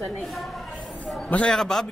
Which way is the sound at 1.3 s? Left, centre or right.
Centre.